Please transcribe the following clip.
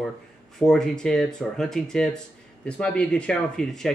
Foraging tips or hunting tips, this might be a good channel for you to check.